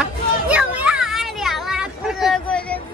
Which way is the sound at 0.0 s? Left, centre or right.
Centre.